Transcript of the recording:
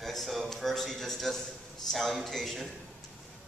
Okay, so first he just does salutation.